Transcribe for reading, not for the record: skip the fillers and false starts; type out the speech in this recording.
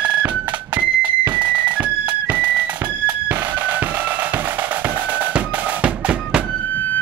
(no speech)